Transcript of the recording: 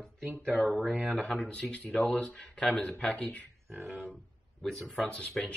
I think they're around $160. Came as a package with some front suspension.